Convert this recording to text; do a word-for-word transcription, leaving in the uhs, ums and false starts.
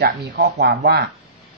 จะมีข้อความว่า